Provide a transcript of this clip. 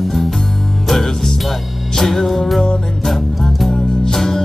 There's a slight chill running up my back.